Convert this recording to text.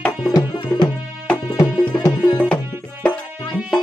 (no speech)